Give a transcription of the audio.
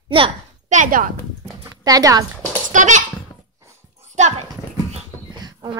No. Bad dog. Bad dog. Stop it! Stop it. Oh my.